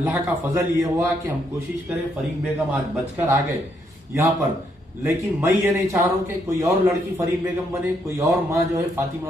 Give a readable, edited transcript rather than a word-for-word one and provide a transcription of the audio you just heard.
अल्लाह का फजल ये हुआ कि हम कोशिश करें, फरहीन बेगम आज बचकर आ गए यहाँ पर। लेकिन मैं ये नहीं चाह रहा हूं कि कोई और लड़की फरहीन बेगम बने, कोई और माँ जो है फातिमा।